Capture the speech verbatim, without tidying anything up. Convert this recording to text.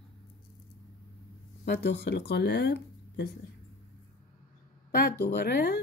و داخل قالب بذاریم. بعد دوباره.